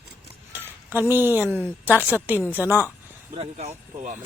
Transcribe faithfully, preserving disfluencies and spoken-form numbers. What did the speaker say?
กันมีอันจักสตินซะเนาะ บ่ได้คือเก่าเพราะว่ามัน